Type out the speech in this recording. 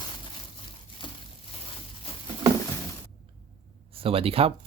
สวัสดีครับ